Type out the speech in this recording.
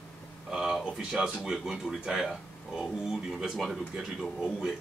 Officials who were going to retire or who the university wanted to get rid of or who were